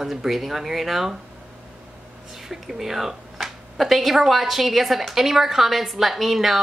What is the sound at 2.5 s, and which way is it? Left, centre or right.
Speech, centre.